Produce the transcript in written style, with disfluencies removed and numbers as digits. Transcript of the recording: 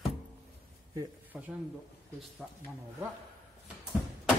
E facendo questa manovra.